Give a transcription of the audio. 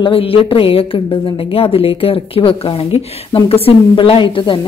വലിയ ട്രേ ഒക്കെ ഉണ്ടെന്നുണ്ടെങ്കിൽ അതിലേക്ക് ഇറക്കി വെക്കുകയാണെങ്കിൽ നമുക്ക് സിമ്പിളായിട്ട് തന്നെ.